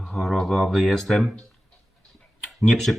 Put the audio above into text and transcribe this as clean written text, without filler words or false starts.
Chorobowy jestem. Nie.